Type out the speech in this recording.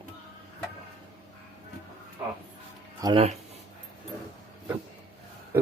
เอานะ